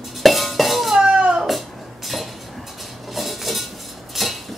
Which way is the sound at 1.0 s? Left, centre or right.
Centre.